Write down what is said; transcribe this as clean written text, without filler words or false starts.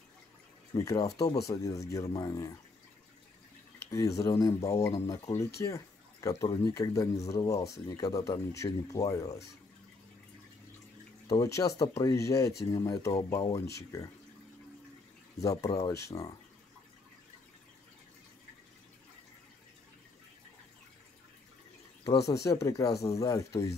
микроавтобус один из Германии и взрывным баллоном на кулике, который никогда не взрывался, никогда там ничего не плавилось, то вы часто проезжаете мимо этого баллончика заправочного. Просто все прекрасно знают, кто из